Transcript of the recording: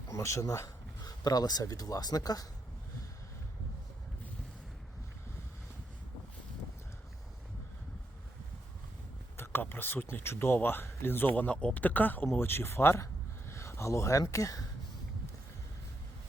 Машина бралася від власника. Така присутня чудова лінзована оптика, омивачі фар, галогенки.